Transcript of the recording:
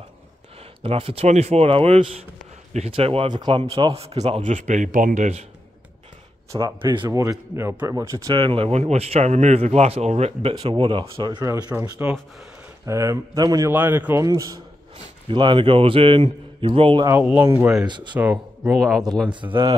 Then after 24 hours, you can take whatever clamps off, because that'll just be bonded to that piece of wood, you know, pretty much eternally. Once you try and remove the glass, it'll rip bits of wood off, so it's really strong stuff. Then when your liner comes, your liner goes in, you roll it out long ways. So roll it out the length of there.